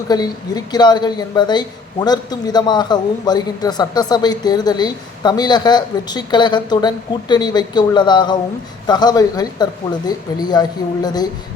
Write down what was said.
இருக்கிறார்கள் என்பதை உணர்த்தும் விதமாகவும் வருகின்ற சட்டசபை தேர்தலில் தமிழக வெற்றிக் கழகத்துடன் கூட்டணி வைக்க உள்ளதாகவும் தகவல்கள் தற்பொழுது வெளியாகியுள்ளது.